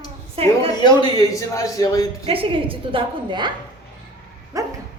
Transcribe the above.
एवढी एवढी घ्यायची ना अशी बाई इतकी. कशी घ्यायची तू दाखवून द्या बरं का.